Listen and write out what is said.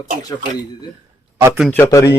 Atın çaparı iyi dedi. Atın çaparı.